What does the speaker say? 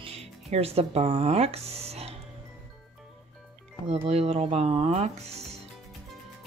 Here's the box. Lovely little box.